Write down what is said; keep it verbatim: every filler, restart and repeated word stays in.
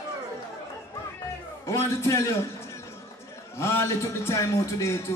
I want to tell you, I took the time out today to